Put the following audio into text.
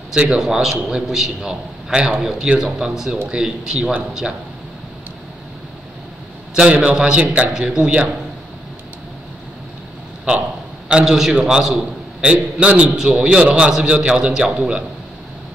这个滑鼠会不行哦。还好有第二种方式，我可以替换一下。这样有没有发现感觉不一样？好，按住 Shift 滑鼠，哎，那你左右的话是不是就调整角度了？